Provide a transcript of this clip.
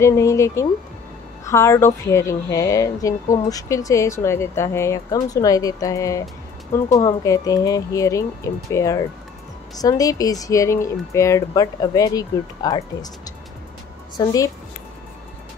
नहीं लेकिन hard of hearing है, जिनको मुश्किल से सुनाई देता है या कम सुनाई देता है, उनको हम कहते हैं hearing impaired. Sandeep is hearing impaired but a very good artist. Sandeep.